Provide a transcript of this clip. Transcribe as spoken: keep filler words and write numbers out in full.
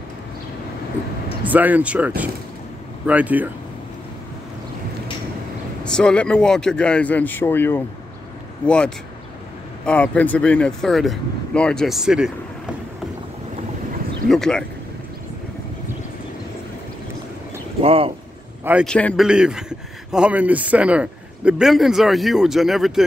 Zion Church right here. So let me walk you guys and show you what uh, Pennsylvania's third largest city look like. Wow, I can't believe I'm in the center. The buildings are huge and everything.